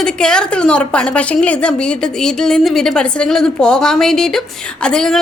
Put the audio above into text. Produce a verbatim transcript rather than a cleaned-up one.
ഇത് കയറത്തില്ലെന്ന് ഉറപ്പാണ്. പക്ഷേങ്കിൽ ഇത് വീട്ടിൽ വീട്ടിൽ നിന്ന് വീട് പരിസരങ്ങളിലൊന്ന് പോകാൻ വേണ്ടിയിട്ടും അതുങ്ങൾ.